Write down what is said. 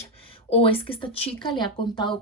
O es que esta chica le ha contado.